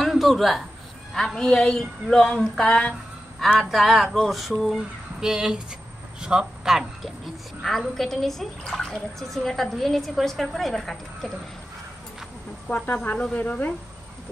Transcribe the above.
বন্ধুরা, আমি এই লঙ্কা, আদা, রসুন, পেঁয়াজ সব কাটতে নিয়েছি। আলু কেটে নিয়েছি, এবার চিচিঙ্গাটা ধুয়ে নিয়েছি পরিষ্কার করে, এবার কেটে নেব। কটা ভালো বেরোবে।